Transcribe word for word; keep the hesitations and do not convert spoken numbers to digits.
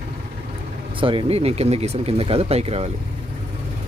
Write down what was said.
Sorry అండి, నేను కింద గీసాను, కింద కాదు, పైకి రావాలి.